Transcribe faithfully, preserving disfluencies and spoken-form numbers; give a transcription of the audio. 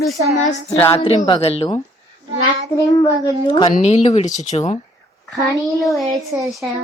సంవత్సరములు రాత్రింబగళ్ళు రాత్రింబగళ్ళు కన్నీళ్లు విడుచుచు కన్నీళ్లు విడిచేశాను.